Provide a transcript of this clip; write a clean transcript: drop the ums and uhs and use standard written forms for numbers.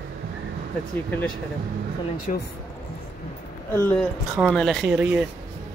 هادشي كلش حلو. خلينا نشوف الخانة الأخيرية.